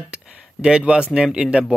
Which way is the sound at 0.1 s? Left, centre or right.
Centre.